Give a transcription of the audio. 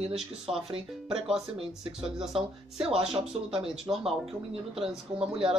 Meninas que sofrem precocemente sexualização, se eu acho absolutamente normal que um menino transe com uma mulher.